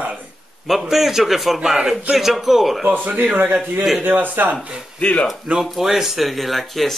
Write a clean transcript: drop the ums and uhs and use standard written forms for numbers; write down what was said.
Ma peggio che formale, peggio ancora. Posso dire una cattiveria devastante? Dilla. Non può essere che la Chiesa